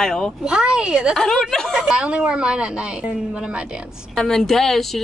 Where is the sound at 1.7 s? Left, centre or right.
Centre.